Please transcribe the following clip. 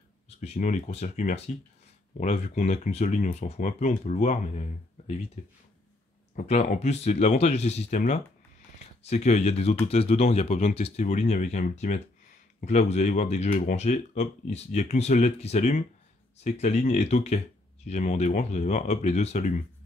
Parce que sinon, les courts-circuits, merci. Bon là, vu qu'on n'a qu'une seule ligne, on s'en fout un peu, on peut le voir, mais à éviter. Donc là, en plus, l'avantage de ces systèmes-là, c'est qu'il y a des autotests dedans, il n'y a pas besoin de tester vos lignes avec un multimètre. Donc là, vous allez voir, dès que je vais brancher, hop, il n'y a qu'une seule LED qui s'allume, c'est que la ligne est OK. Si jamais on débranche, vous allez voir, hop, les deux s'allument.